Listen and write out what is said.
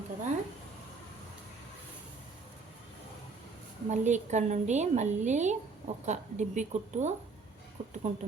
కదా. మళ్ళీ ఇక్కడ నుండి మళ్ళీ ఒక డిబ్బి కుట్టు కుట్టుకుంటున్నాను.